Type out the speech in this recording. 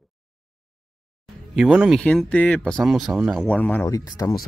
Y bueno, mi gente, pasamos a una Walmart. Ahorita estamos